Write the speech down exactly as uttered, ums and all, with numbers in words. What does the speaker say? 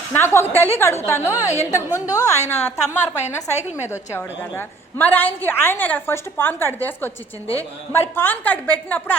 నాకు ఒక తెలియక అడుగుతాను, ఇంతకు ముందు ఆయన తమ్మార్ పైన సైకిల్ మీద వచ్చేవాడు కదా, మరి ఆయనకి ఆయనే కదా first pan card తీసుకొచ్చి ఇచ్చింది. మరి పాన్ కార్డు పెట్టినప్పుడు.